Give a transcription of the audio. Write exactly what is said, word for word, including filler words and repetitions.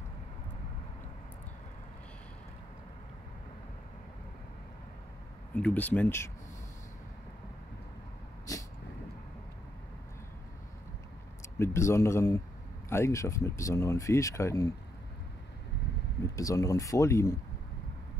Und du bist Mensch. Mit besonderen Eigenschaften, mit besonderen Fähigkeiten, mit besonderen Vorlieben.